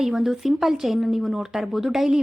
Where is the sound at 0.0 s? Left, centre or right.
Centre.